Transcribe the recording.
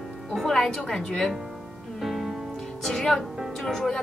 我后来就感觉，其实要就是说要。